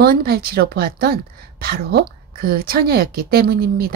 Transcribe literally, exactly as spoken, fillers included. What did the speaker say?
먼 발치로 보았던 바로 그 처녀였기 때문입니다.